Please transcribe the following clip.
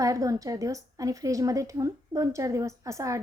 बाहेर 2-4 दिवस आणि फ्रीजमध्ये ठेवून 2-4 दिवस, असा 8.